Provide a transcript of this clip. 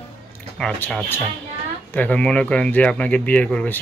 আচ্ছা আচ্ছা, তো এখন মনে করেন যে আপনাকে বিয়ে করবে।